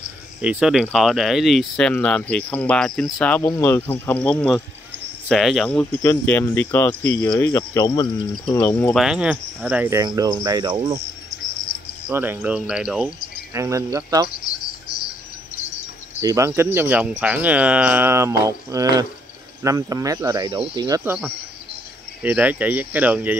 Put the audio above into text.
Thì số điện thoại để đi xem nền thì 0396 40 0040 sẽ dẫn quý cô chú anh chị em mình đi coi khi dưới gặp chủ mình thương lượng mua bán ha. Ở đây đèn đường đầy đủ luôn, có đèn đường đầy đủ, an ninh rất tốt. Thì bán kính trong vòng khoảng 500 m là đầy đủ tiện ích lắm. Thì để chạy cái đường về.